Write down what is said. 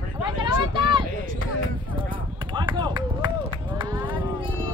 ¡Aguanta, aguanta! ¡Marco!